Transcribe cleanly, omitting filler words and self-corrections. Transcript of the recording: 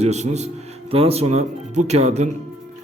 Yazıyorsunuz. Daha sonra bu kağıdın